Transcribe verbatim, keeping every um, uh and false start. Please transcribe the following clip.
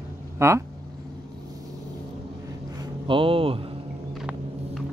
Ha? Oh.